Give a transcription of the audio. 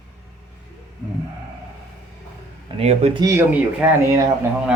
อันนี้พื้นที่ก็มีอยู่แค่นี้นะครับในห้องน้ำ